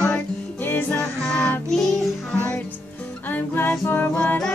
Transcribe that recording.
Is a happy heart. I'm glad for what.